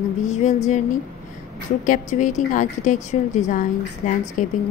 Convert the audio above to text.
A visual journey through captivating architectural designs, landscaping.